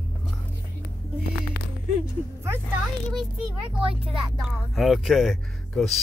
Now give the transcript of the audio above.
First dog we see, we're going to that dog. Okay, go.